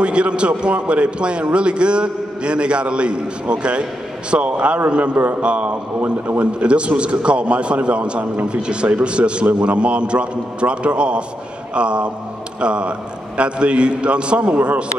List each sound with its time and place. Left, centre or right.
0.0 s a man's voice: right
4.4 s a man's voice: right
6.0 s a man's voice: right
6.6 s a man's voice: right
14.4 s a man's voice: right